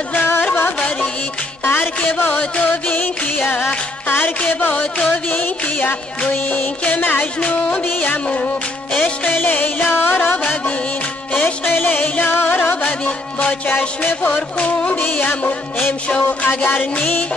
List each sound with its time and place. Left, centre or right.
0.1 s music: left
1.6 s music: left
4.6 s music: left
12.8 s music: left